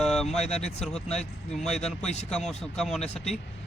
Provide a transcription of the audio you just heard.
मैदान रीतसर होत नाही. मैदान पैसे कमावण्यासाठी.